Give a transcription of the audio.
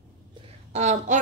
Or